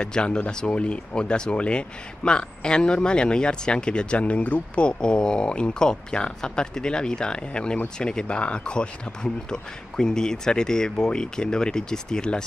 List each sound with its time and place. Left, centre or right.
0.0 s speech: centre